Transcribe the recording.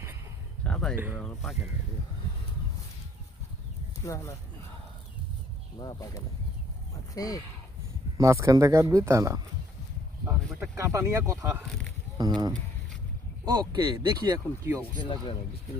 সাদা এগুলো পাকে না। না না। না, পাকে না। আছে। মাঝখান থেকে কাটবি তা না। আর একটা কাটা নিয়ে কথা। হুম। ওকে, দেখি এখন কি অবস্থা। লাগবে না।